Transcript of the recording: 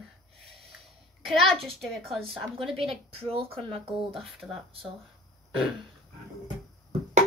Can I just do it? Because I'm going to be like broke on my gold after that, so.